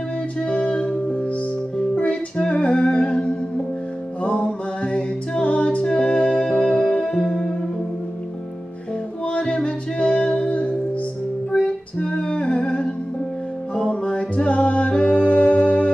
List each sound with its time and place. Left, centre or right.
0.4 s music: left
9.2 s music: left